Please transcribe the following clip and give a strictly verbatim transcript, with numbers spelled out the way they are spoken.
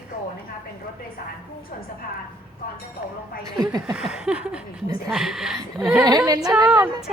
โกนะคะเป็นรถโดยสารพุ่งชนสะพานก่อนจะตกลงไปในมีผู้เสียชีวิตนับสิบ ชอบ